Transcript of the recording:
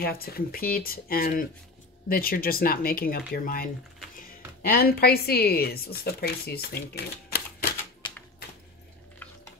Have to compete and that you're just not making up your mind. And Pisces, what's the Pisces thinking?